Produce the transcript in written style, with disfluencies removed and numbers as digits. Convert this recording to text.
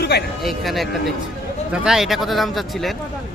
এইখানে একটা দেখছি। চাচা, এটা কত দাম চাচ্ছিলেন?